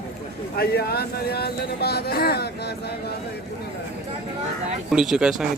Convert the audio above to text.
जोडीचे काय सांगितले?